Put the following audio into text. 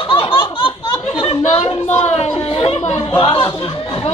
Нормально, нормально.